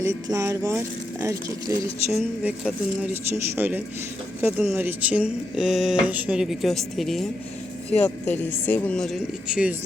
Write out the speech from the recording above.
Aletler var erkekler için ve kadınlar için. Şöyle kadınlar için şöyle bir göstereyim. Fiyatları ise bunların 200.